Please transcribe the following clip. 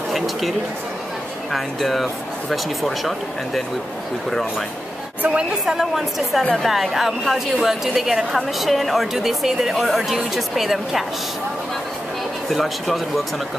Authenticated and professionally photoshot, and then we put it online. So when the seller wants to sell a bag, how do you work? Do they get a commission, or do they say that, or do you just pay them cash? The Luxury Closet works on a